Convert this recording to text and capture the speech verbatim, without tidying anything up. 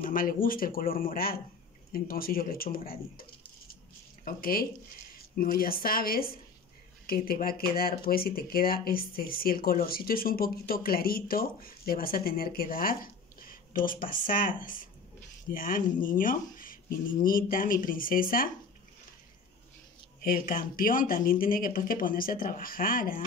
Mamá le gusta el color morado, entonces yo le echo moradito. ¿Ok? No, ya sabes que te va a quedar, pues, si te queda, este, si el colorcito es un poquito clarito, le vas a tener que dar dos pasadas. Ya, mi niño, mi niñita, mi princesa. El campeón también tiene que, pues, que ponerse a trabajar, ¿ah?